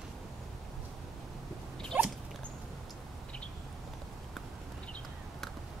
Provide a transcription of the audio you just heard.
(no speech)